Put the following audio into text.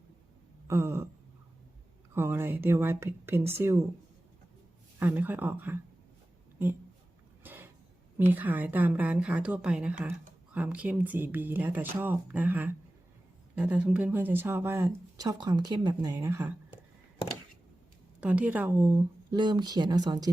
ของอะไร Real White Pencil อ่านไม่ค่อยออกค่ะ นี่ มีขายตามร้านค้าทั่วไปนะคะ ความเข้ม 4B แล้วแต่ชอบนะคะ แล้วแต่เพื่อนๆจะชอบว่าชอบความเข้มแบบไหนนะคะ ตอนที่เราเริ่มเขียนอักษรจีน